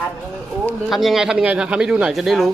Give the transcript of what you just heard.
ทำยังไงทำยังไงทำให้ดูหน่อยจะได้รู้